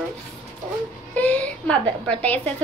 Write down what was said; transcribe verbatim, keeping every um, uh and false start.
My birthday is.